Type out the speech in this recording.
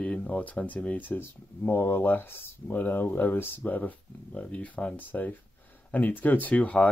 Or 20 meters, more or less, whatever you find safe. And you'd go too high.